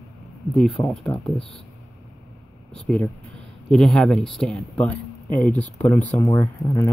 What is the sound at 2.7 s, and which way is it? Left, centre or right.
Speech, centre.